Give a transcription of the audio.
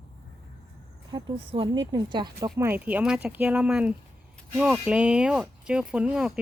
พาดูสวนนิดหนึ่งจ้ะ ดอกไม้ที่เอามาจากเยอรมัน งอกแล้ว เจอฝนงอก